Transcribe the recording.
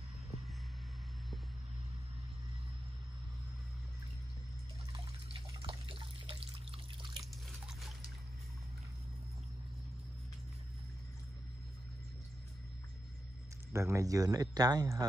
Đợt này dừa nó ít trái hơn.